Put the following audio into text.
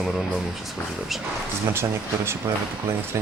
Rundą i wszystko będzie dobrze. Zmęczenie, które się pojawia po kolejnych treningach.